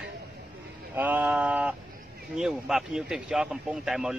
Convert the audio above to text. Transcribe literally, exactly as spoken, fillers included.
អឺភ្ញៀវបាទភ្ញៀវទេសចរកំពុងតែមក។